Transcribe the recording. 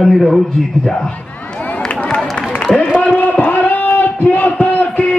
निरहू जीत जा। एक बार बोला भारत माता की।